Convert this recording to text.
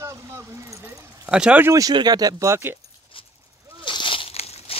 I told you we should have got that bucket.